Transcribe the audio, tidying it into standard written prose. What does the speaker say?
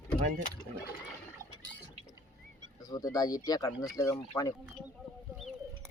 कसं होतं दाजी, टेकाड नसलं का मग पाणी.